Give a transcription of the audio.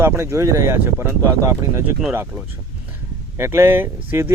આપણે જોઈ જ રહ્યા છે, પરંતુ આ તો આપણી નજીકનો દાખલો છે. એટલે સીધી.